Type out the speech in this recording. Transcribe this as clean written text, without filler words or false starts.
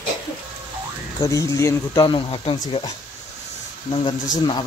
ꯀꯔꯤ ꯂꯦꯟ ꯈꯨꯇꯥꯅꯣ ꯉꯥꯏꯍꯥꯛꯇꯪꯁꯤꯒ꯫ ꯅꯪꯒꯟꯁꯤꯁꯨ ꯅꯥꯕ꯫